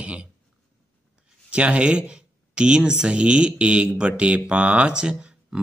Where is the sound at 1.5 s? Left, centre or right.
Centre.